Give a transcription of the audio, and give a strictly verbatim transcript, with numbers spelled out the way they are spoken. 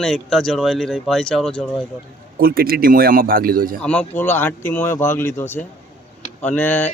અને એકતા જળવાયેલી રહી, ભાઈચારો જળવાયેલો રહી. કુલ કેટલી ટીમોએ આમાં ભાગ લીધો છે? આમાં કુલ આઠ ટીમોએ ભાગ લીધો છે અને.